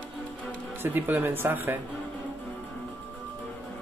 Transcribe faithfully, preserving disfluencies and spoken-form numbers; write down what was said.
Ese tipo de mensajes.